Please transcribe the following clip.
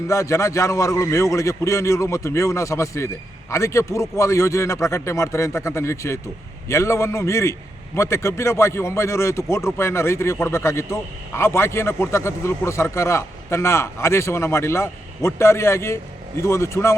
ಜನ ಜಾನುವಾರುಗಳು ಮೇವುಗಳಿಗೆ ಕುಡಿಯೋ ನೀರು ಮತ್ತು ಮೇವಿನ ಸಮಸ್ಯೆ ಇದೆ. ಅದಕ್ಕೆ ಪೂರಕವಾದ ಯೋಜನೆಯನ್ನು ಪ್ರಕಟಣೆ ಮಾಡ್ತಾರೆ ಅಂತಕ್ಕಂಥ ನಿರೀಕ್ಷೆ ಇತ್ತು. ಎಲ್ಲವನ್ನೂ ಮೀರಿ ಮತ್ತು ಕಬ್ಬಿನ ಬಾಕಿ 950 ಕೋಟಿ ರೂಪಾಯಿಯನ್ನು ರೈತರಿಗೆ ಕೊಡಬೇಕಾಗಿತ್ತು. ಆ ಬಾಕಿಯನ್ನು ಕೊಡ್ತಕ್ಕಂಥದ್ದು ಕೂಡ ಸರ್ಕಾರ ತನ್ನ ಆದೇಶವನ್ನು ಮಾಡಿಲ್ಲ. ಒಟ್ಟಾರೆಯಾಗಿ ಇದು ಒಂದು ಚುನಾವಣೆ.